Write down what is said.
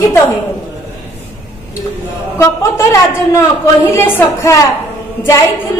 ହେଇଗଲେ। କପୋତ ରାଜନ କହିଲେ ସଖା, ଯାଇଥିଲୁ।